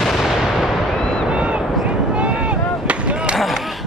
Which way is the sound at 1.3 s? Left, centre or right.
Right.